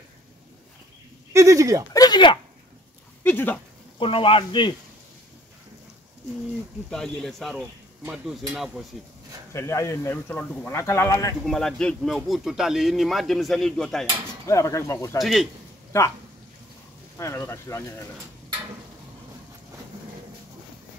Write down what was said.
I tɛ jigin yan. I tɛ jigin yan. I ju ta. Kɔnɔ waa den. I kun t'a yɛlɛ sa rɔ. Ma don sen n'a gosi. Sɛlɛya ye na i bɛ sɔrɔ dugumala kala la dɛ. Dugumala den jumɛn u b'u to t'ale ye nin ma denmisɛnnin jɔ ta yan. Ne yɛrɛ bɛ kɛ mako sa ye. Jigin. Taa. An yɛrɛ bɛ ka siran ɲɛ yɛrɛ.